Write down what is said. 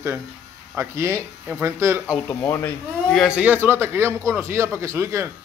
Aquí enfrente del Automoney. Y enseguida está una taquería muy conocida para que se ubiquen.